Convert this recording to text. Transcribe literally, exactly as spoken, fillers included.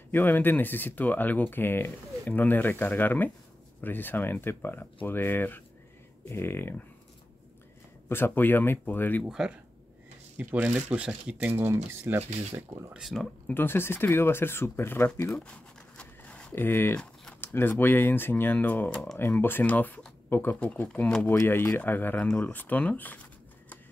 Y obviamente necesito algo que en donde recargarme, precisamente para poder eh, pues apoyarme y poder dibujar. Y por ende, pues aquí tengo mis lápices de colores, ¿no? Entonces este video va a ser súper rápido. Eh, les voy a ir enseñando en voz en off poco a poco cómo voy a ir agarrando los tonos.